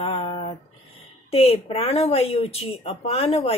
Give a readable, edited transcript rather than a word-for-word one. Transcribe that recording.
ते प्राणवायूची अपानवायू.